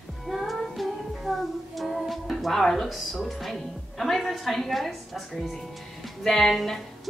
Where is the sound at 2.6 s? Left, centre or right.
Centre.